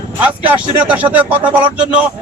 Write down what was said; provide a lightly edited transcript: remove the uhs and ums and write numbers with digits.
আজকে আসছি নেতার সাথে কথা বলার জন্য।